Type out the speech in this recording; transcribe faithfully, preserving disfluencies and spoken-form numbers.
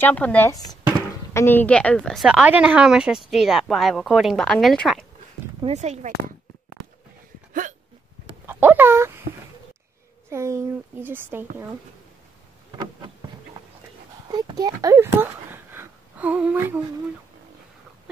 Jump on this, and then you get over. So I don't know how I'm supposed to do that while I'm recording, but I'm gonna try. I'm gonna set you right there. Hola! So you just stay here. Then get over. Oh my god.